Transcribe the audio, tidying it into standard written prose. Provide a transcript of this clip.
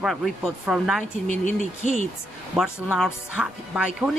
Report from 19 min indicates Barcelona are sacked by